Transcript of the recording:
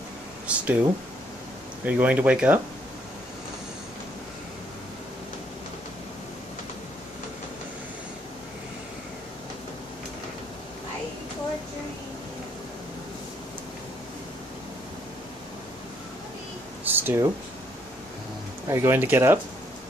Stu, are you going to wake up? Why are you torturing me? Stu, are you going to get up?